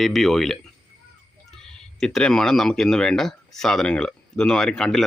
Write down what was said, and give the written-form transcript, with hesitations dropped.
Baby oil. ഇത്രയുമാണ് നമുക്കിന്ന് വേണ്ട സാധനങ്ങൾ. ഇതൊന്നും ആരും കണ്ടില്ല.